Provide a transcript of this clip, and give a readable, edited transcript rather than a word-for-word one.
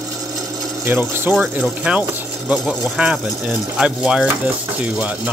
It'll sort, it'll count, but what will happen, and I've wired this to